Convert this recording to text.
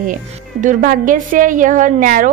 हैं। दुर्भाग्य से यह नैरो।